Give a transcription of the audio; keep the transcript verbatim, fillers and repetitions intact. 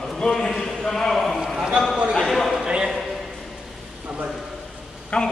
કામ.